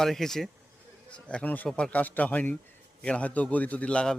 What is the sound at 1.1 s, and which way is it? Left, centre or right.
A man's voice, centre.